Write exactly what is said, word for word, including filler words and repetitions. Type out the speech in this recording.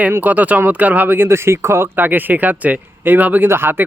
কত চমৎকারভাবে কিন্তু শিক্ষক তাকে শেখাচ্ছে। এইভাবে কিন্তু হাতে।